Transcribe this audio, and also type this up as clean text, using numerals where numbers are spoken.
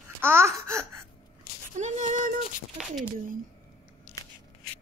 Ah! No. What are you doing?